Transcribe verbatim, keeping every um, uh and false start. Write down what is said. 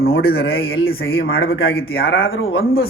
ನೋಡಿದರೆ ಎಲ್ಲಿ ಸಹಿ ಮಾಡಬೇಕಾಗಿತ್ತು? ಯಾರಾದರೂ ಒಂದು.